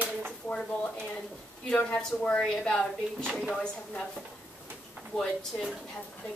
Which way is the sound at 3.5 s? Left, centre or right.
Centre.